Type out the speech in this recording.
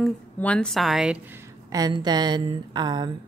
One side and then